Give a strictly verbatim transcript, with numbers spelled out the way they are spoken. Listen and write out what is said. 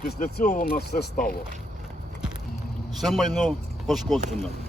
Після цього у нас все стало. Все майно пошкоджено.